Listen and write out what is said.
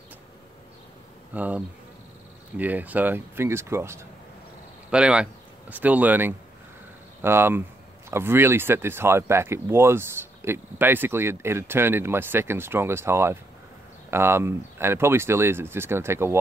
Yeah, so fingers crossed. But anyway, still learning. I've really set this hive back. It had turned into my second strongest hive. And it probably still is. It's just going to take a while.